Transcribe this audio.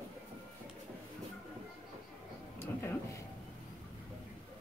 Okay.